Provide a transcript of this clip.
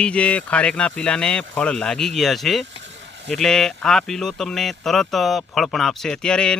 જે ખારેકના પીલાને ફળ લાગી ગયા છે, એટલે આ પીલો તમને તરત ફળ પણ આપશે. અત્યારે.